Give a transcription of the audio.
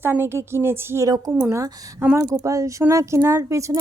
তানেকে কিনেছি এরকমও না। আমার গোপাল সোনা কেনার পেছনে।